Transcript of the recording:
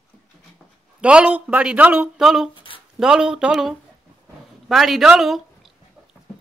Dolů, Balí, dolů, dolů, dolů, dolů. Balí, dolů.